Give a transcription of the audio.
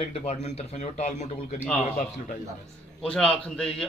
Department तरफा जो टाल मटोल करियै जो है वापस लौटाया जंदा ऐ। ओह् छड़ा आखदे जी।